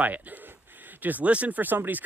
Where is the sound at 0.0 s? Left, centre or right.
Right.